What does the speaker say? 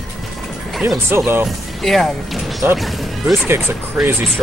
Even still, though. Yeah. That boost kick's a crazy strong.